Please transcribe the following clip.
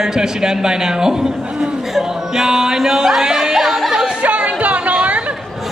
Toshiden by now. Yeah, I know, right? No Sharingan arm.